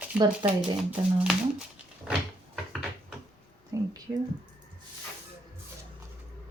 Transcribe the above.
ಬರ್ತಾ ಇದೆ ಅಂತ ನೋಡೋಣ. Thank you.